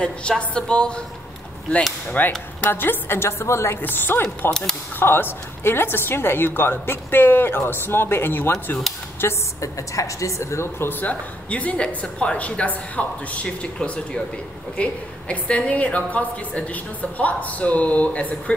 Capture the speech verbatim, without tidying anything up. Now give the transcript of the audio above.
Adjustable length, alright? Now this adjustable length is so important because if let's assume that you've got a big bed or a small bed and you want to just attach this a little closer, using that support actually does help to shift it closer to your bed, okay? Extending it of course gives additional support, so as a crib